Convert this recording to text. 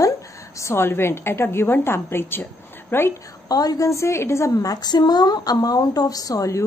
Solvent at a given temperature, right? Or you can say it is a maximum amount of solute.